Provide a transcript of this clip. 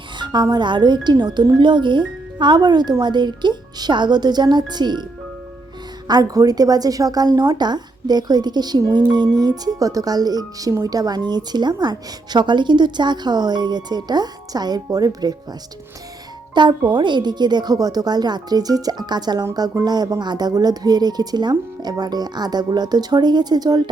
আমার আরও একটি নতুন ব্লগে আবারও তোমাদেরকে স্বাগত জানাচ্ছি। আর ঘড়িতে বাজে সকাল 9টা। দেখো এদিকে সিমুই নিয়ে নিয়েছি, গতকাল সিমুইটা বানিয়েছিলাম, আর সকালে কিন্তু চা খাওয়া হয়ে গেছে, এটা চায়ের পরে ব্রেকফাস্ট। তারপর এদিকে দেখো গতকাল রাত্রে যে কাঁচা লঙ্কাগুলা এবং আদাগুলো ধুয়ে রেখেছিলাম, এবারে আদাগুলো তো ঝরে গেছে জলটা।